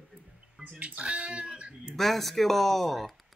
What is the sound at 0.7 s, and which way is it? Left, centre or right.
Speech, right.